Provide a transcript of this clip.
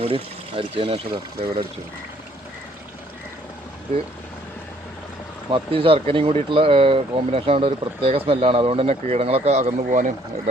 കൂടി അരിച്ചതിന് ശേഷം ഇതേപോലെ അടിച്ചു. ഇത് മത്തിയും ശർക്കരയും കൂടിയിട്ടുള്ള കോമ്പിനേഷൻ കൊണ്ട് ഒരു പ്രത്യേക സ്മെല്ലാണ്. അതുകൊണ്ട് തന്നെ കീടങ്ങളൊക്കെ അകന്നു പോകാനും.